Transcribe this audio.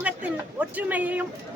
ஒற்றுமையையும்.